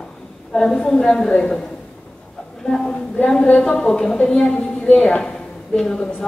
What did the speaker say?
Para mí fue un gran reto, un gran reto porque no tenía ni idea de lo que me estaba.